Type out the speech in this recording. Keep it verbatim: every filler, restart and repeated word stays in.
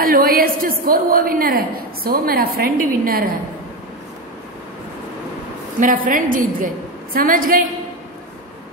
Lowest score वो winner है। सो मेरा फ्रेंड विनर है, मेरा फ्रेंड जीत गए। समझ गए?